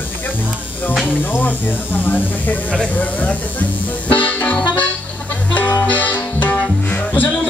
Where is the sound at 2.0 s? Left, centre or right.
Left.